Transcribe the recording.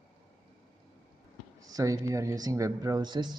So if you are using web browsers,